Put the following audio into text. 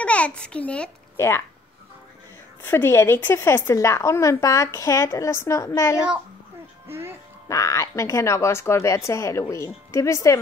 Være et skelet. Ja. Fordi er det ikke til fastelavn, man bare er kat eller sådan noget, Malle? Jo. Nej, man kan nok også godt være til Halloween. Det bestemmer.